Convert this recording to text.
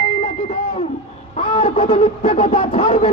নাকি দল আর কত মিথ্যে কথা ছাড়বে?